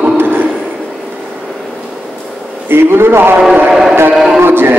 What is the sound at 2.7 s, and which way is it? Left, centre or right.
Speech, right.